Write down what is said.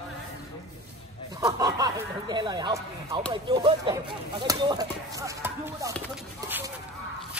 Đừng nghe lời ông là chúa mà cái chúa đâu.